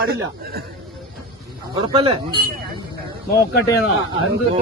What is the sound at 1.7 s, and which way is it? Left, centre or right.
Speech, right.